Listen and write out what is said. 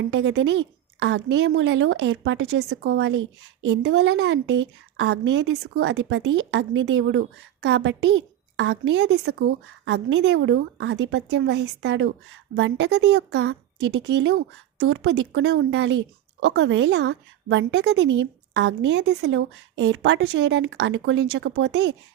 వంటగదిని ఆగ్నేయ మూలలో ఏర్పాటు చేసుకోవాలి. ఎందువలన అంటే ఆగ్నేయ దిశకు అధిపతి అగ్నిదేవుడు కాబట్టి ఆగ్నేయ దిశకు అగ్నిదేవుడు ఆధిపత్యం వహిస్తాడు. వంటగది యొక్క కిటికీలు తూర్పు దిక్కున ఉండాలి. ఒకవేళ వంటగదిని ఆగ్నేయ దిశలో ఏర్పాటు చేయడానికి అనుకూలించకపోతే